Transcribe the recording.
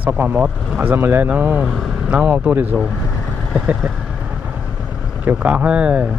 Só com a moto, mas a mulher não autorizou. Que o carro é.